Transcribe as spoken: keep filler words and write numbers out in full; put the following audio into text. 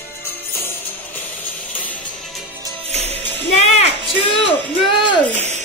Natural.